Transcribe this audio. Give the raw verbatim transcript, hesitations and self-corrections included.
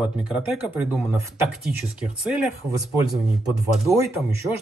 От Микротека придумано в тактических целях, в использовании под водой, там еще.